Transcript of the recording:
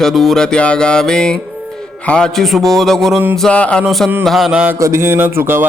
दूर त्यागावे. हाची सुबोध गुरूंचा अनुसंधाना कधी न चुकवा.